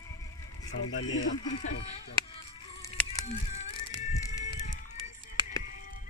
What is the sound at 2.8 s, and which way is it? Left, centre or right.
Music, centre.